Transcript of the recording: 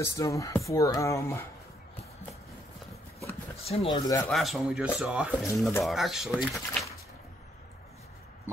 System for similar to that last one we just saw. In the box. Actually,